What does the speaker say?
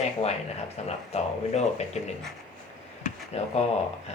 ยกไว้นะครับสำหรับต่อ Windows 8.1 แล้วก็